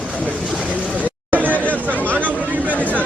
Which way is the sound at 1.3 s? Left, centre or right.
Right.